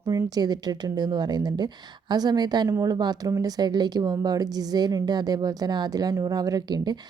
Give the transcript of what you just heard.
ചെയ്തിട്ടിട്ടുണ്ട് എന്ന് പറയുന്നുണ്ട്. ആ സമയത്ത് അനുമോൾ ബാത്റൂമിന്റെ സൈഡിലേക്ക് പോകുമ്പോൾ അവിടെ ജിസേലുണ്ട്, അതേപോലെ തന്നെ ആദില നൂറ അവരൊക്കെ ഉണ്ട്.